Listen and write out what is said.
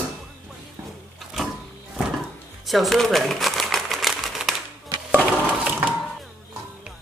小蒜粉。